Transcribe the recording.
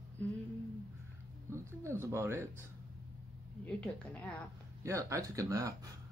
I think that's about it. You took a nap. Yeah, I took a nap.